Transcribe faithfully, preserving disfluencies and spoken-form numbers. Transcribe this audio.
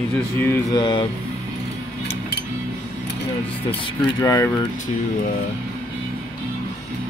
You just use a, you know, just a screwdriver to uh,